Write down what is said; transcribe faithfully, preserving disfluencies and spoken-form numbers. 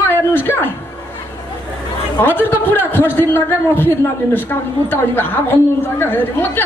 हेर्नुहोस् क्या, हजुरको पुरा खोज्दिनँ क्या म, फेरि नलिनुहोस्, उता हा भन्नुहुन्छ क्या फेरि म।